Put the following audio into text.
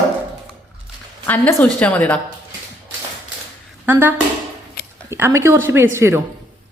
അന്നെ സൂക്ഷിച്ചാൽ മതിടാ. എന്താ അമ്മയ്ക്ക് കുറച്ച് പേസ്റ്റ് തരുമോ?